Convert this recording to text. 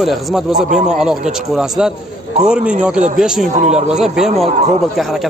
Xizmat bo'lsa bemalol aloqaga chiqaverasizlar. 4000 yoki 5000 pulinglar bo'lsa bemalol Cobaltga harakat.